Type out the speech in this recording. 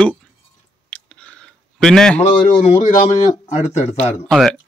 പിന്നെ നമ്മൾ ഒരു 100 ഗ്രാമിന് അടുത്തെടുത്തായിരുന്നു. അതെ.